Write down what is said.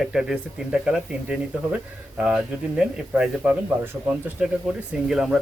একটা ড্রেসে তিনটা কালার, তিনটে নিতে হবে। যদি নেন এই প্রাইসে পাবেন 1250 টাকা করে। সিঙ্গেল আমরা।